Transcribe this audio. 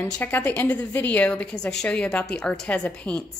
And check out the end of the video because I show you about the Arteza paints.